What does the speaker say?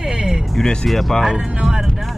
You didn't see that pothole? I didn't know how to dodge.